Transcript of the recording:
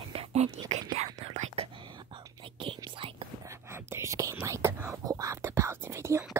And you can download like games like there's game like we'll have to pause the video and